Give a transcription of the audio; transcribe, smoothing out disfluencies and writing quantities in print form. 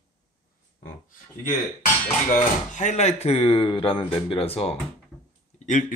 이게 여기가 하이라이트라는 냄비라서.